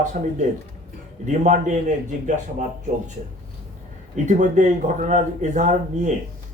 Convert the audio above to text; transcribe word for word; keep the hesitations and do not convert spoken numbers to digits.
আসামিদের রিমান্ডে এনে জিজ্ঞাসাবাদ চলছে। ইতিমধ্যে এই ঘটনার এজাহার নিয়ে।